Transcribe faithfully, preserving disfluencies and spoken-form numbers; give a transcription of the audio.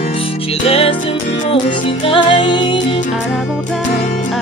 Je reste mon Sinaï. À la montagne.